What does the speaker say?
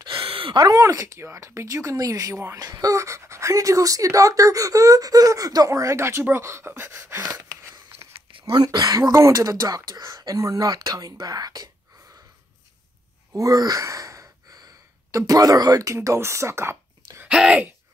I don't want to kick you out, but you can leave if you want. I need to go see a doctor. Don't worry, I got you, bro. We're going to the doctor, and we're not coming back. The Brotherhood can go suck up. Hey!